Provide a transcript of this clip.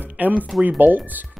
M3 bolts.